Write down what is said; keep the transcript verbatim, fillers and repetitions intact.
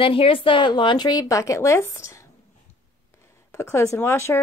Then here's the laundry bucket list. Put clothes in washer.